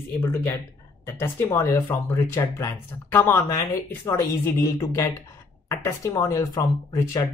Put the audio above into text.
Able to get the testimonial from Richard Branson. Come on, man, it's not an easy deal to get a testimonial from Richard.